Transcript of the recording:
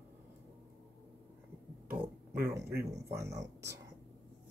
But we won't find out.